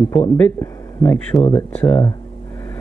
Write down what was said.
Important bit, make sure that